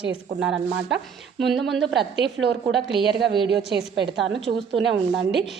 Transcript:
చేసుకున్నారనమాట. ముందు ముందు ప్రతి ఫ్లోర్ కూడా క్లియర్గా వీడియో చేసి పెడతాను, చూస్తూనే ఉండండి.